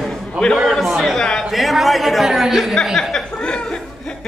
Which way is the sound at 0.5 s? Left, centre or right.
Centre.